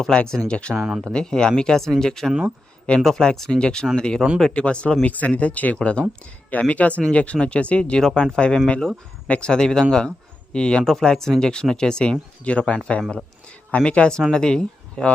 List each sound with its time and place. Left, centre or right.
0.3 s speech: centre
0.8 s speech: centre
1.0 s speech: centre
13.7 s speech: left